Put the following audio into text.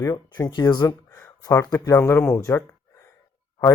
Çünkü yazın farklı planlarım olacak.